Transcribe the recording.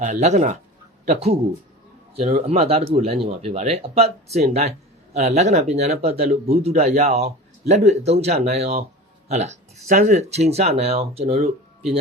လက္ခဏာတစ်ခုကိုကျွန်တော်တို့အမှတ်သားတစ်ခုကိုလမ်းညွှန်မှာဖြစ်ပါတယ်အပတ်စဉ်တိုင်းလက္ခဏာပညာနဲ့ပတ်သက်လို့ဘုဒ္ဓရအောင်လက်တွေ့အသုံးချနိုင်အောင်ဟုတ်လားစမ်းစစ်ချိန်ဆနိုင်အောင်ကျွန်တော်တို့ပညာ။